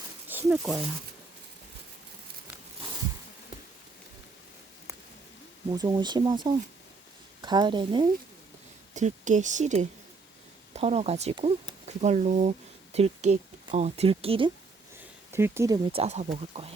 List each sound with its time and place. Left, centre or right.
0.3 s speech: centre
5.7 s a woman's voice: centre
9.0 s speech: right
15.3 s speech: centre
15.9 s a woman's voice: right